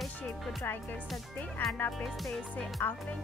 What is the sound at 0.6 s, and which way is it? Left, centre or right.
Speech, left.